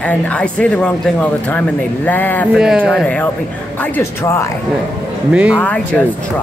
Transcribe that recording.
And I say the wrong thing all the time, and they laugh, and they try to help me. I just try. Yeah. Me I just try.